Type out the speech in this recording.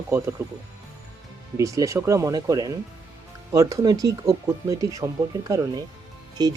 কতটুকু? বিশ্লেষকরা মনে করেন, অর্থনৈতিক ও কূটনৈতিক সম্পর্কের কারণে এই।